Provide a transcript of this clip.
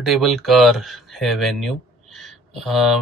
Comfortable car है venue.